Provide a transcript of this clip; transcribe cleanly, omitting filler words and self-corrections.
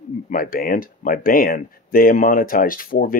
My band, they monetized 4